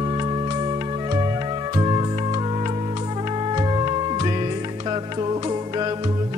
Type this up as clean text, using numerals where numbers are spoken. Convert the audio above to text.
देखता तो होगा।